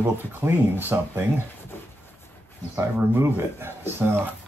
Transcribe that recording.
Able to clean something if I remove it. So.